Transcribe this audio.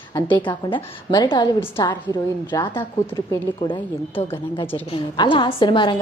అంతేకాకుండా మన Tollywood star heroine Radha కూతురు పెళ్లి కూడా ఎంతో ఘనంగా జరిగిన. అలా సినిమా.